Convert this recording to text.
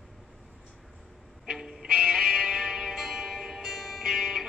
(no speech)